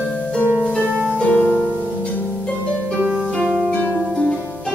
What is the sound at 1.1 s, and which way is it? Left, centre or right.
Harp, centre.